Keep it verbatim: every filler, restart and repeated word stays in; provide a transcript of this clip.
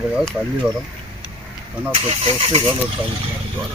Allivaram, Kannapur post, Vellore taluka.